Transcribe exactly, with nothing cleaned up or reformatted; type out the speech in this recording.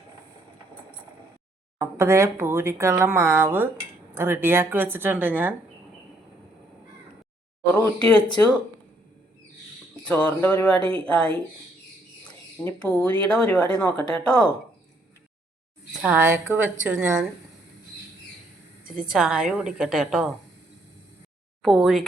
അപ്പോൾ ദേ പൂരിക്കുള്ള മാവ് റെഡിയാക്കി വെച്ചിട്ടുണ്ട് ഞാൻ. ചോറ് ഊറ്റി വെച്ചു. ചോറിന്റെ പരിപാടി ആയി. ഇനി പൂരിയുടെ പരിപാടി നോക്കട്ടെ കേട്ടോ. ചായക്ക് വെച്ചു ഞാൻ. ഇച്ചിരി ചായ കുടിക്കട്ടെ കേട്ടോ. പൂരി.